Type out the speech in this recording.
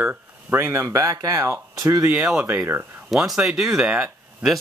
Bring them back out to the elevator. Once they do that, this